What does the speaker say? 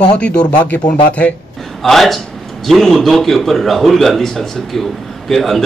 बहुत ही दुर्भाग्यपूर्ण बात है। आज जिन मुद्दों के ऊपर राहुल गांधी संसद के अंदर।